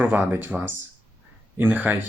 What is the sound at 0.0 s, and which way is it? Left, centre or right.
Speech, right.